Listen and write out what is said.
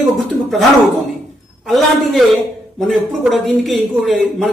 గుర్తింపు ప్రధానం అవుతుంది. అలాంటిదే మనం ఎప్పుడు కూడా దీనికి ఇంకో మన.